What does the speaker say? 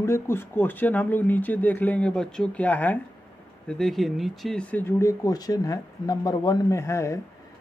जुड़े कुछ क्वेश्चन हम लोग नीचे देख लेंगे बच्चों, क्या है। तो देखिए नीचे इससे जुड़े क्वेश्चन है, नंबर 1 में है।